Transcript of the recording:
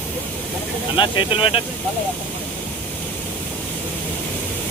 అన్న చేతులు పెట్ట.